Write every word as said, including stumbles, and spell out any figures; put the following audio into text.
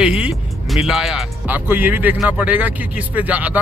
ही मिलाया है। आपको ये भी देखना पड़ेगा कि किस पे ज्यादा।